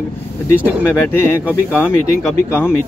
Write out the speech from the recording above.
District में बैठे हैं, कभी कहाँ मीटिंग, कभी कहाँ मीटिंग।